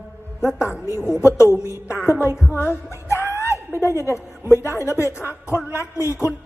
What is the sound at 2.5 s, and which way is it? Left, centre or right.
A woman's voice, left.